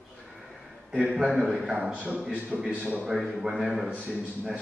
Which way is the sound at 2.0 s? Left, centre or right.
Right.